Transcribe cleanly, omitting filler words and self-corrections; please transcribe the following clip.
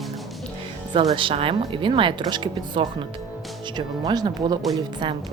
Залишаємо, і він має трошки підсохнути, щоб можна було олівцем.